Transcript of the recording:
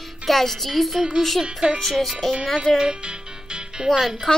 Guys, do you think we should purchase another one?